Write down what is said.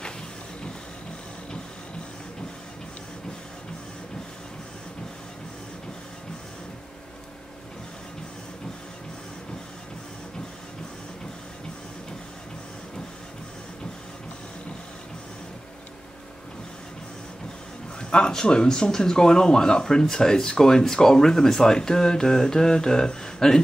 Actually, when something's going on like that printer, it's got a rhythm, it's like da da da da, and it